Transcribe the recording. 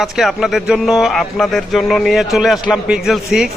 আজকে আপনাদের জন্য নিয়ে চলে আসলাম পিক্সেল 6।